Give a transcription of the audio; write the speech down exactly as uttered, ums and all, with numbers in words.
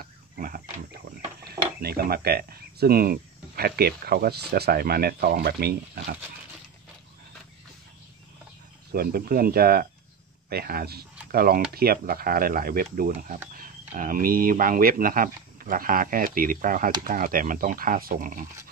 นะครับไม่ทน นี่ก็มาแกะ ซึ่งแพ็กเกจเขาก็จะใส่มาในซองแบบนี้นะครับ ส่วนเพื่อนๆจะ ไปหาก็ลองเทียบราคาหลาย ๆ เว็บดูนะครับ มีบางเว็บนะครับ ราคาแค่ สี่สิบเก้า ห้าสิบเก้า แต่มันต้องค่าส่ง